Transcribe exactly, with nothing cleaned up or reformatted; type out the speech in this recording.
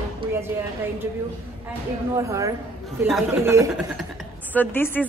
Priya J का interview and ignore हर फिलहाल के लिए। So this is.